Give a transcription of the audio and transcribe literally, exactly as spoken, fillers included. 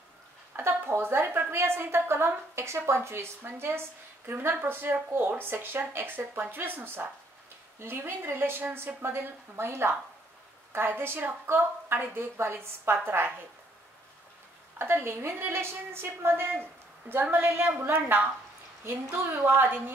आता फौजदारी प्रक्रिया संहिता कलम एकशे पंचवीस म्हणजेच criminal procedure code section एकशे पंचवीसनुसार लिव्ह इन रिलेशनशिपमधील महिला कायदेशीर हक्क आणि देखभालीस पात्र आहेत. आता लिव्ह इन रिलेशनशिपमध्ये जन्मलेल्या मुलांना हिंदू विवाह अधिनियम.